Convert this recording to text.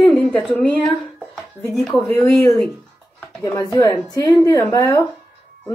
Nitatumia vijiko viwili vya maziwa ya mtindi ambayo.